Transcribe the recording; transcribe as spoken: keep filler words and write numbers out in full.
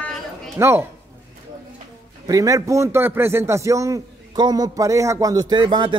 No. Primer punto es presentación como pareja cuando ustedes van a tener.